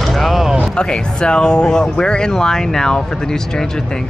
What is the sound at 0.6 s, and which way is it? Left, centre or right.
Speech, centre.